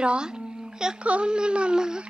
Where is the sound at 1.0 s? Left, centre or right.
Right.